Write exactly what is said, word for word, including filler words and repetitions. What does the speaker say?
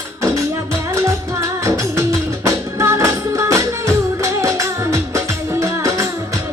দিয়া গেল ফাঁকি, কার আসমানে উড়ে আমি চাইয়া।